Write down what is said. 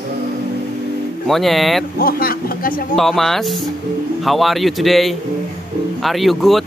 Monyet. Thomas, how are you today? Are you good?